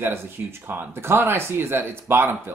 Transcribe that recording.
That is a huge con. The con I see is that it's bottom fill.